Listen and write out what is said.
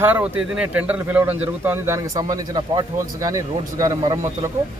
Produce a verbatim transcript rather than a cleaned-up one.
పదహారవ తేదీనే టెండర్లు పిలవడం జరుగుతోంది. దానికి సంబంధించిన పాట్ హోల్స్ కానీ, రోడ్స్ కానీ మరమ్మతులకు.